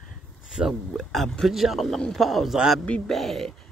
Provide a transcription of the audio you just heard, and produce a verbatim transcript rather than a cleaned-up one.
So I put y'all on pause. I'll be back.